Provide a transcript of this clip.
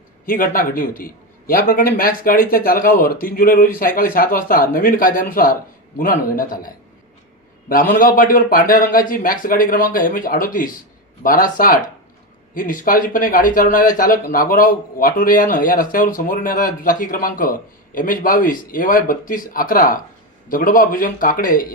ही घटना घडली होती. या प्रकरणी मॅक्स गाडीच्या चालकावर 3 जुलै रोजी सायंकाळी 7 वाजता नवीन कायद्यानुसार गुन्हा नोंदवण्यात आला आहे. ब्राह्मणगाव पाटीवर पांढऱ्या रंगाची मॅक्स गाडी क्रमांक MH 38 1260 ही निष्काळजीपणे गाडी चालवणाऱ्या चालक नागोराव वाटोरे यानं या रस्त्यावरून समोर येणाऱ्या दुचाकी क्रमांक MH 22 AY 3211 Dagdoba Bhujang Kakade.